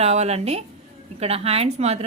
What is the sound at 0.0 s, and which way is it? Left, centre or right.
A woman's voice, right.